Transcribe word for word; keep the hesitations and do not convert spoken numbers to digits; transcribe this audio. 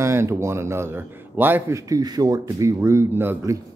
To one another. Life is too short to be rude and ugly.